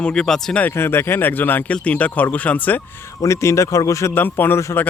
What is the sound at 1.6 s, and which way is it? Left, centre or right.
Speech, left.